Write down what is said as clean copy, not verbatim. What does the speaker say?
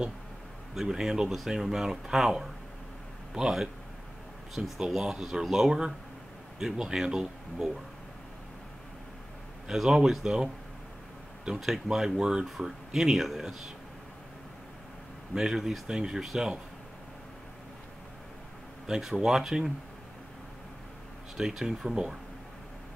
They would handle the same amount of power, but since the losses are lower, it will handle more. As always though, don't take my word for any of this. Measure these things yourself. Thanks for watching. Stay tuned for more.